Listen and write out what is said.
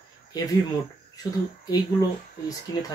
AV mode, শুধু এইগুলো স্ক্রিনে।